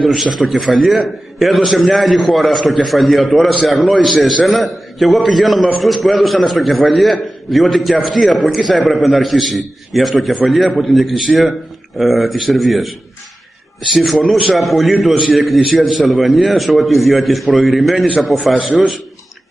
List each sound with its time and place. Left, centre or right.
0.0 s a man's voice: centre
13.9 s a man's voice: centre